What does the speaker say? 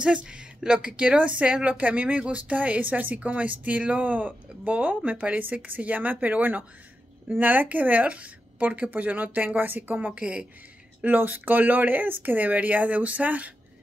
Entonces, lo que quiero hacer, lo que a mí me gusta es así como estilo boho, me parece que se llama, pero bueno, nada que ver, porque pues yo no tengo así como que los colores que debería de usar.